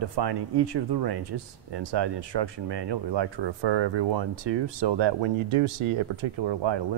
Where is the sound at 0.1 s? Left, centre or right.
Right.